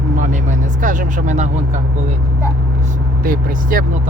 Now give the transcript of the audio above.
Мамі ми не скажемо, що ми на гонках були. Да. Ти пристебнута.